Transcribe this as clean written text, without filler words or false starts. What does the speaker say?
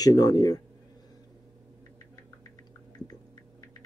On here.